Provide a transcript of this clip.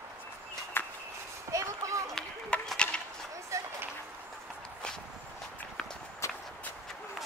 Ava, come on. Let me start.